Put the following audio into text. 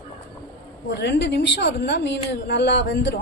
ஒரு 2 நிமிஷம் இருந்தால் மீன் நல்லா வெந்துடும்.